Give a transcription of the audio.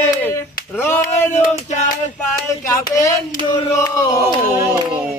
ร้อยดวงใจไปกับเอนดูโร